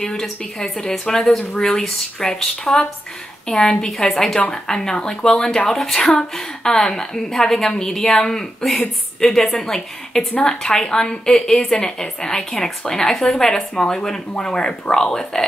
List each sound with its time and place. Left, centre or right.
0.0 s a woman's voice: centre